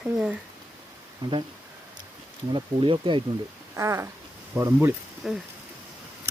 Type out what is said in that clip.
അതെ, നമ്മളെ പുളിയൊക്കെ ആയിട്ടുണ്ട്. കൊടംപുളി.